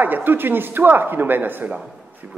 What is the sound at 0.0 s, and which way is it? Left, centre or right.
Speech, right.